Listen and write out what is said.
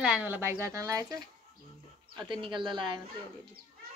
लाएन होला, बाइक बाटो लागेछ। अब त्यो निकाल्दा लगायो मात्रै अलिअलि।